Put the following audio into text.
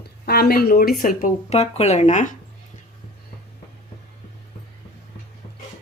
ಆಮೇಲೆ ನೋಡಿ ಸ್ವಲ್ಪ ಉಪ್ಪು ಹಾಕ್ಕೊಳ್ಳೋಣ.